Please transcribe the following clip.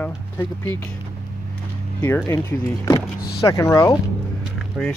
Take a peek here into the second row where you